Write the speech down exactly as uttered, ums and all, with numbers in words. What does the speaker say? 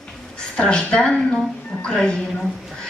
Стражденну Україну.